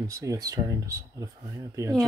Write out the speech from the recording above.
You can see it's starting to solidify at the edges.